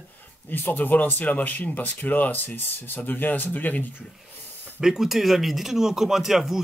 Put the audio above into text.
histoire de relancer la machine, parce que là, ça devient ridicule. Mais écoutez les amis, dites-nous en commentaire, vous,